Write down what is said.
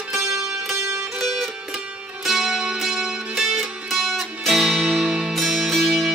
(no speech)